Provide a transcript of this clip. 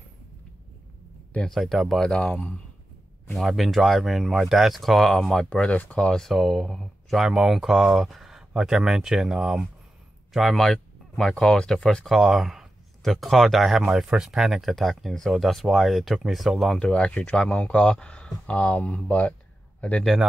Things like that. But you know, I've been driving my dad's car or my brother's car, so drive my own car, like I mentioned, drive my car is the first car, the car that I had my first panic attack in, so that's why it took me so long to actually drive my own car. But then.